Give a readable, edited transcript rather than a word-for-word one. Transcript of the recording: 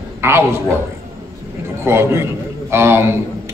I was worried because we,